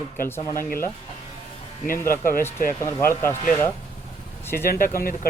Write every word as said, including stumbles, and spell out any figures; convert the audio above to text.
ಕೆಲಸ ಮಾಡೋಂಗಿಲ್ಲ. ನಿಮ್ದು ರೊಕ್ಕ ವೇಸ್ಟ್, ಯಾಕಂದ್ರೆ ಭಾಳ ಕಾಸ್ಟ್ಲಿ ಅದ ಸಿಜೆಂಟಾ ಕಂಪ್ನಿದು.